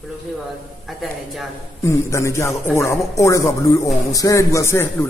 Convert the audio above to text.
ဘလို့ဖြစ်ပါအတန်နဲ့ကြား อืมတန်နေကြတော့အော်တာပေါ့အော်ရဲဆိုဘလူအော်ဆဲတဲ့လူကဆဲလို့။